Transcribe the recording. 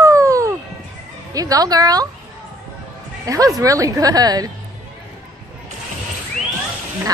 You go, girl. That was really good.